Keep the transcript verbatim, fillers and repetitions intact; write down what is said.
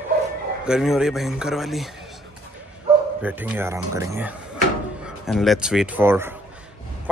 गर्मी हो रही है भयंकर वाली, बैठेंगे आराम करेंगे and let's wait for.